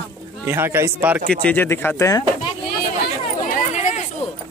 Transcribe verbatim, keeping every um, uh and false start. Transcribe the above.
यहाँ का इस पार्क की चीज़ें दिखाते हैं।